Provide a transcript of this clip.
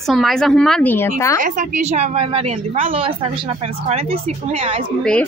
São mais arrumadinhas, tá? Essa aqui já vai variando de valor, essa tá custando apenas R$ 45.